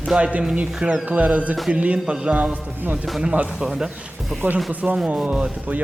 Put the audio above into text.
Дайте мені клеразофілін, пожалуйста. Ну, типу, нема такого, да? Типу, кожен по-своєму, типу, є.